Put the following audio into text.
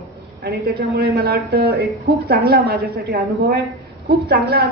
आणि त्याच्यामुळे मला वाटतं एक खूप चांगला माझ्यासाठी अनुभव आहे, खूप चांगला.